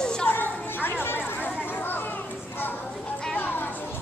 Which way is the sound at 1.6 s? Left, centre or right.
Left.